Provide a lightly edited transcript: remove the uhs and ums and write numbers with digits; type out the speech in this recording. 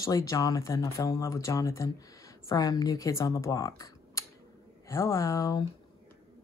Jonathan. I fell in love with Jonathan from New Kids on the Block. Hello.